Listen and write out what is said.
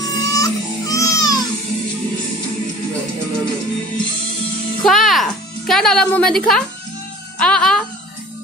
क्या डाला मुंह में, दिखा। आ आ।